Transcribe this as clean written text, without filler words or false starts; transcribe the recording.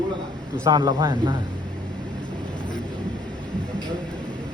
तू सांडला बाहेर ना.